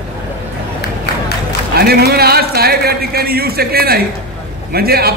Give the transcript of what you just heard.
आणि म्हणून आज साहेब या ठिकाणी येऊ शकले नाही. म्हणजे.